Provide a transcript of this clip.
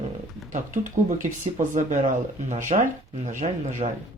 Так, тут кубики всі позабирали. На жаль, на жаль, на жаль.